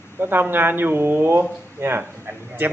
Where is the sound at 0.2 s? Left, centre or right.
Right.